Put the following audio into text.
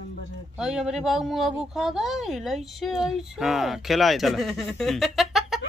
अरे हमरे बाबू मुआ भूखा गई ऐसे ऐसे। हाँ, खिलाए चला।